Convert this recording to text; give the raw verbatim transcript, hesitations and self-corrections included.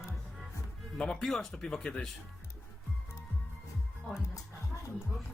Mama, piłaś to piwo kiedyś.